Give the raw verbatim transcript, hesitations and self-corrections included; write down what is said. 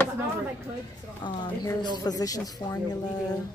Um, here's Physicians Formula.